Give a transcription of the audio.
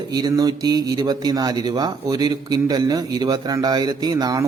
224 രൂപ. ഒരു ക്വിന്റലിന് 22,400.